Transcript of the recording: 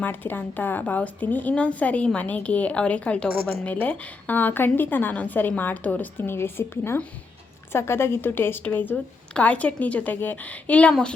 ಮಾಡ್ತೀರಾ ಅಂತ ಭಾವಿಸ್ತೀನಿ. ಇನ್ನೊಂದು ಸಾರಿ ಮನೆಗೆ ಅವರೆಕಾಳು ತೊಗೊಬಂದಮೇಲೆ ಖಂಡಿತ ನಾನೊಂದು ಸಾರಿ ಮಾಡಿ ತೋರಿಸ್ತೀನಿ ರೆಸಿಪಿನ. ಸಖತ್ತಾಗಿತ್ತು ಟೇಸ್ಟ್ ವೈಸು. ಕಾಯಿ ಚಟ್ನಿ ಜೊತೆಗೆ ಇಲ್ಲ ಮೊಸರು.